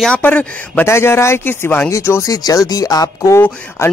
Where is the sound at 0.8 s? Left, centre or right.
Left.